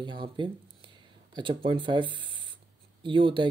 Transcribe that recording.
यहाँ पे। अच्छा, 0.5 ये होता है।